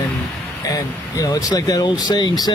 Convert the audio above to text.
And you know, it's like that old saying says.